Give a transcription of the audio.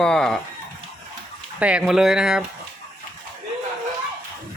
ก็ แตกหมดเลยนะครับ